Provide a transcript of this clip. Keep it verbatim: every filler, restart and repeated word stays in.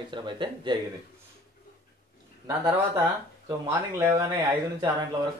అయితే జరిగింది. దాని తర్వాత సో మార్నింగ్ లేవగానే ఐదు నుంచి ఆరు గంటల వరకు.